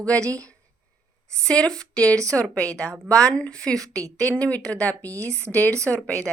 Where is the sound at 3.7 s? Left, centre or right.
Right.